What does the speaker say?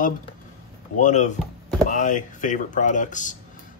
One of my favorite products.